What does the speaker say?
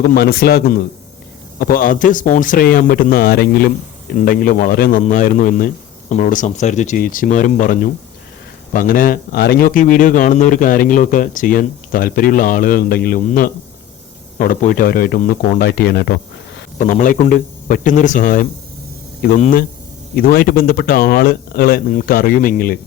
മനസ്സിലാക്കുന്നത്. അപ്പോൾ അത് സ്പോൺസർ ചെയ്യാൻ പറ്റുന്ന ആരെങ്കിലും ഉണ്ടെങ്കിൽ വളരെ നന്നായിരുന്നു എന്ന് നമ്മളോട് സംസാരിച്ച ചേച്ചിമാരും പറഞ്ഞു. അപ്പം അങ്ങനെ ആരെങ്കിലുമൊക്കെ ഈ വീഡിയോ കാണുന്നവർക്ക് ആരെങ്കിലുമൊക്കെ ചെയ്യാൻ താല്പര്യമുള്ള ആളുകളുണ്ടെങ്കിൽ ഒന്ന് അവിടെ പോയിട്ട് അവരുമായിട്ടൊന്ന് കോണ്ടാക്ട് ചെയ്യണം കേട്ടോ. അപ്പോൾ നമ്മളെ കൊണ്ട് പറ്റുന്നൊരു സഹായം ഇതൊന്ന് ഇതുമായിട്ട് ബന്ധപ്പെട്ട ആളുകളെ നിങ്ങൾക്ക് അറിയുമെങ്കിൽ.